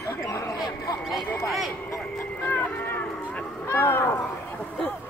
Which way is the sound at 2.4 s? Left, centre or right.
Left.